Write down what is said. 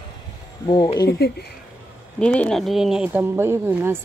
Buing. Dili na dili niya itambay yun nasa.